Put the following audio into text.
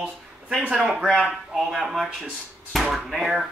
The things I don't grab all that much is stored in there.